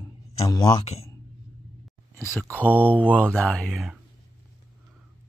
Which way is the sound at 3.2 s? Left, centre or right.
Centre.